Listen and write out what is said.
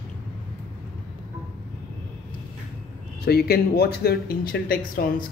So you can watch the initial text on